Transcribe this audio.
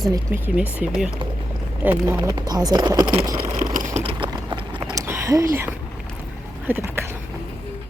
Ekmek yemeyi seviyor. Eline alıp taze ekmek. Öyle. Hadi bakalım.